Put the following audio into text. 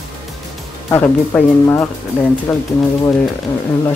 അറബി പയ്യന്മാർ ഡാൻസ് കളിക്കുന്നത് പോലെ ഉള്ള.